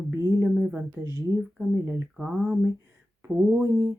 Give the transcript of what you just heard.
Автомобілями, вантажівками, ляльками, поні.